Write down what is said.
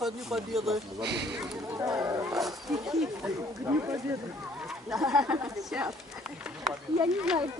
Ко Дню Победы. К Дню Победы. Сейчас. Я не знаю.